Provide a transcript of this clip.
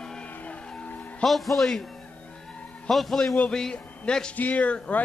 Hopefully we'll be next year right.